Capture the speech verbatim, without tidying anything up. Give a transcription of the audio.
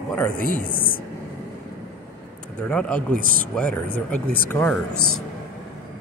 What are these? They're not ugly sweaters, they're ugly scarves.